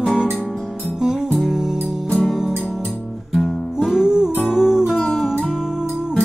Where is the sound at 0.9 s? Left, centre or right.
Centre.